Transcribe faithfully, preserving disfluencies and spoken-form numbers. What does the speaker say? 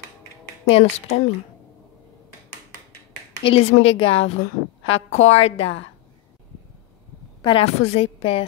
Menos para mim. Eles me ligavam. Acorda! Parafusei peças.